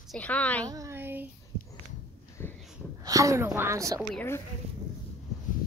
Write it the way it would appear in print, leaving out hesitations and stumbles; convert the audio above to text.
Say hi. Hi. I don't know why I'm so weird.